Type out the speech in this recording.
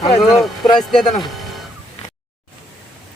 Price দিয়ে দেন।